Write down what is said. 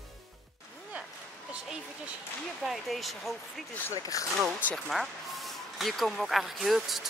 Nou, eens eventjes hier bij deze Hoogvliet. Het is lekker groot, zeg maar. Hier komen we ook eigenlijk heel